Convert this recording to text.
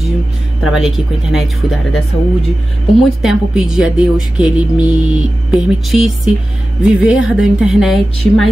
Trabalhei aqui com a internet, fui da área da saúde. Por muito tempo pedi a Deus que Ele me permitisse viver da internet, mas